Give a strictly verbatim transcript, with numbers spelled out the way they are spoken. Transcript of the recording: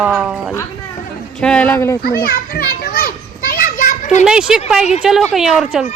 खेळायला लागले मुलं. तू नहीं सीख पाएगी, चलो कहीं और चल.